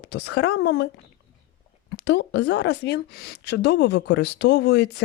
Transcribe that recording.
Тобто з храмами, то зараз він чудово використовується.